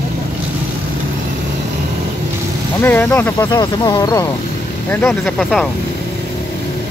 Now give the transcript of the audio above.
Amigo, ¿en dónde se ha pasado el semáforo rojo? ¿En dónde se ha pasado?